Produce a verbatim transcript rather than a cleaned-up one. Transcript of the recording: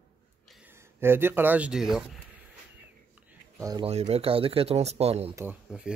هادي قرعه جديدة، هاي الله يبارك، هذيك transparente ما فيها.